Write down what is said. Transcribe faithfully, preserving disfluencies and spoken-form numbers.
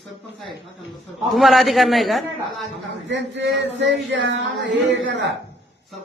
सरपंच आहेत ना, त्यांना सरपंच. तुम्हाला अधिकार नाही का? मला अधिकार नाही. त्यांचे सही घ्या, हे करा.